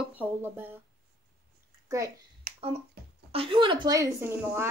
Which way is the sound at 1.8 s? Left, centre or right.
Centre.